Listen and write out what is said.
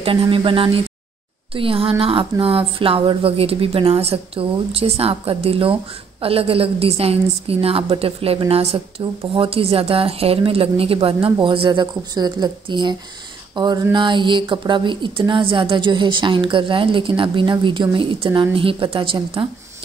Pattern हमें बनानी। तो यहाँ ना अपना फ्लावर वगैरह भी बना सकते हो, जैसा आपका दिल हो। अलग अलग डिज़ाइंस की ना आप बटरफ्लाई बना सकते हो। बहुत ही ज़्यादा हेयर में लगने के बाद ना बहुत ज़्यादा खूबसूरत लगती है। और ना ये कपड़ा भी इतना ज़्यादा जो है शाइन कर रहा है, लेकिन अभी ना वीडियो में इतना नहीं पता चलता।